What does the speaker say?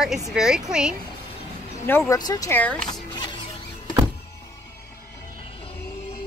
It's very clean, no rips or tears.